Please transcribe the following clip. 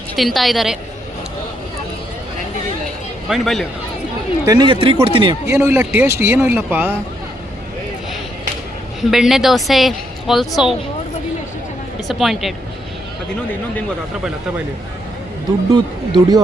ತಿಂತಾ ಇದ್ದಾರೆ. ಬೈನಿ ಬೈಲಿ, 10ಗೆ 3 ಕೊಡ್ತೀನಿ. ಏನೂ ಇಲ್ಲ, ಟೇಸ್ಟ್ ಏನೂ ಇಲ್ಲಪ್ಪ. ಬೆಣ್ಣೆ ದೋಸೆ ಆಲ್ಸೋ ಡಿಸಪಾಯಿಂಟೆಡ್. ಅದು ಇನ್ನೊಂದು ಏನು ಗೊತ್ತಾ? ಹತ್ರ ಬೈಲಿ, ಹತ್ರ ಬೈಲಿ. ದುಡ್ಡು ದುಡಿಯೋ.